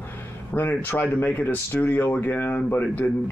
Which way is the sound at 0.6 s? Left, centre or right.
Left.